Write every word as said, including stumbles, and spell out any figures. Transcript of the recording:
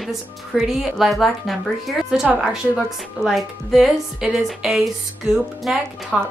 This pretty lilac number here. So the top actually looks like this. It is a scoop neck top.